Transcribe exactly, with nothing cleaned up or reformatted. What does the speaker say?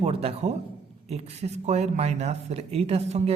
পর দেখো, x square minus, তাহলে এইটার সঙ্গে।